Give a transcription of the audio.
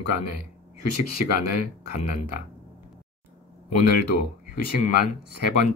중간에 휴식 시간을 갖는다. 오늘도 휴식만 3번.